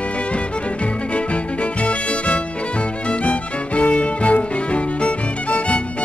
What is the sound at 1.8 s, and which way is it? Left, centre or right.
Music, left.